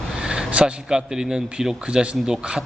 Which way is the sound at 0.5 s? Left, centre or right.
Centre.